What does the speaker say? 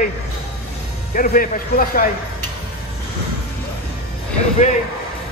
Quero ver, pra esculachar, hein? Quero ver, hein?